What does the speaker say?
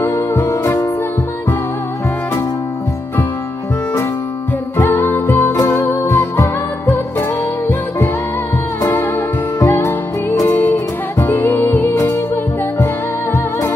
Selamanya. Karena kau buat aku terluka, tapi hati berkata.